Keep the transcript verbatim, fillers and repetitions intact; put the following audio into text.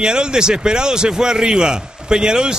Peñarol desesperado se fue arriba. Peñarol.